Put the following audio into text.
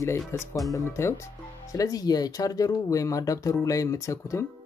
ላይ ተጽፏል እንደምታዩት። ስለዚህ የቻርጀሩ ወይም adapter ኡ ላይ የምትሰኩትም።